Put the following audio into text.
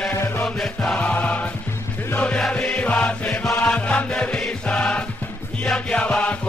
Dónde están. Los de arriba se matan de risa y aquí abajo.